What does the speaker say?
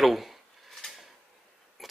What's